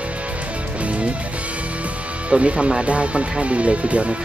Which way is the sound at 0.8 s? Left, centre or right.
Right.